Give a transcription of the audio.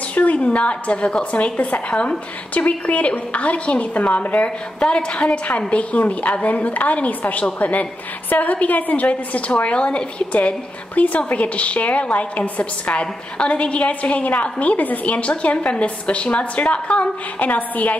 It's really not difficult to make this at home, to recreate it without a candy thermometer, without a ton of time baking in the oven, without any special equipment. So I hope you guys enjoyed this tutorial, and if you did, please don't forget to share, like, and subscribe. I want to thank you guys for hanging out with me. This is Angela Kim from thesquishymonster.com, and I'll see you guys